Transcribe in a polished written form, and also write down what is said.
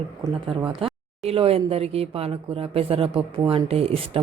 కలుపుకున్న తర్వాత మీలో ఎందరికీ పాలకూర పెసరపప్పు అంటే ఇష్టం?